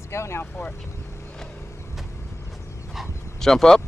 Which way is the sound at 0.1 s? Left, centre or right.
Left.